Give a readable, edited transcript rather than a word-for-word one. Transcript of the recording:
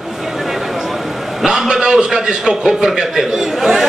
नाम बताओ उसका जिसको खोपर कहते हैं।